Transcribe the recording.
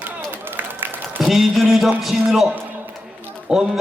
비주류 정치인으로.